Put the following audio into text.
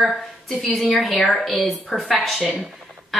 Diffusing your hair is perfection.